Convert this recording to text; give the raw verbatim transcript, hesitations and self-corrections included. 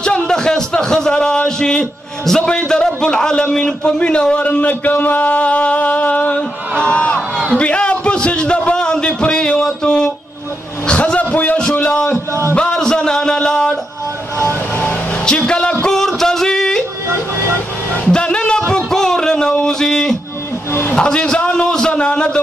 چند ښایسته ښځه راشي، زه به یې د رب العالمین په مینه ورنکمه. بیا په سجده باندې پرېوتو، ښځه پویه شوله، بار زنانه لاړ. چې کله کور ته ځي، دننه په کور ننوځي، عزیزانو زنانه د.